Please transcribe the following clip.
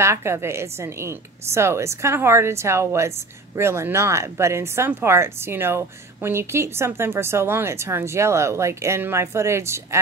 Back of it, it's in ink. So it's kind of hard to tell what's real and not. But in some parts, you know, when you keep something for so long, it turns yellow. Like in my footage